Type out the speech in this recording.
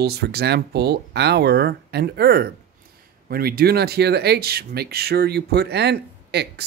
For example, hour and herb. When we do not hear the H, make sure you put an X.